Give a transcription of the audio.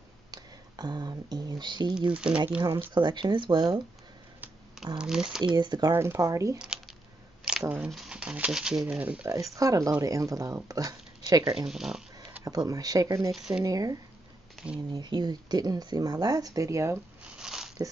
And she used the Maggie Holmes collection as well. This is the Garden Party. So I just did it's called a loaded envelope, shaker envelope. I put my shaker mix in there. And if you didn't see my last video, this